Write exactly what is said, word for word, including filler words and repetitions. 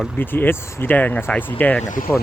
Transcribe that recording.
บี ที เอส สีแดงอ่ะสายสีแดงอ่ะทุกคน